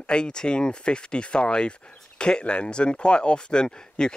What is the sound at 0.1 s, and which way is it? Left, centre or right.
Speech, centre.